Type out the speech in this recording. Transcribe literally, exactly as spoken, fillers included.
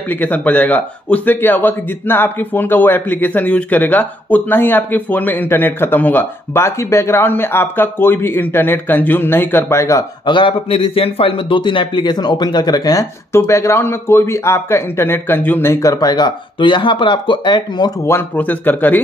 Application पर जाएगा। उससे क्या होगा कि जितना आपके फोन का वो एप्लीकेशन यूज करेगा उतना ही आपके फोन में इंटरनेट खत्म होगा, बाकी बैकग्राउंड में आपका कोई भी इंटरनेट कंज्यूम नहीं कर पाएगा। अगर आप अपनी रिसेंट फाइल में दो तीन एप्लीकेशन ओपन करके रखे हैं तो बैकग्राउंड में कोई भी आपका इंटरनेट कंज्यूम नहीं कर पाएगा। तो यहाँ पर आपको at most one process कर कर ही।